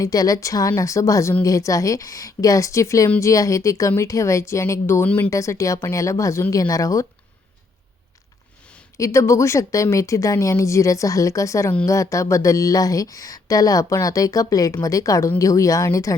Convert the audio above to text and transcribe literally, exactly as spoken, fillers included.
त्याला छान असं भाजून घ्यायचं आहे. गॅसची फ्लेम जी आहे ती कमी ठेवायची आणि एक दोन मिनटासाठी आपण याला भाजून घेणार आहोत. इथं बघू शकताय मेथीदाणे आणि जिऱ्याचा हलकासा रंग आता बदललेला आहे. त्याला आपण आता एका प्लेटमध्ये काढून घेऊया आणि थंड.